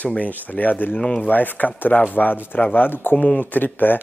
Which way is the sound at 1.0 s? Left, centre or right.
Left.